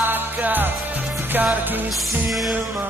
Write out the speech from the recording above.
Ficar aqui em cima.